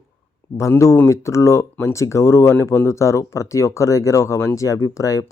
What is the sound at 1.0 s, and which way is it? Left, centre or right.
Speech, left.